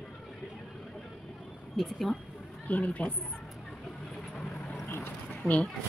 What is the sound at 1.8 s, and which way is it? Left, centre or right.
Speech, centre.